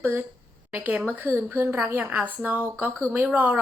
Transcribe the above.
ปื๊ดในเกมเมื่อคืนเพื่อนรักอย่างอาร์เซนอลก็คือไม่รอ